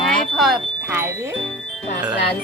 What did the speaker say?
ให้พ่อถ่ายดิ ฝากร้าน